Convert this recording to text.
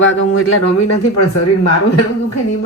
તો હું એટલે રમી નથી, પણ શરીર મારું એનું દુખે ને.